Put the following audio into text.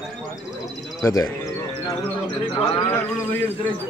Espérate.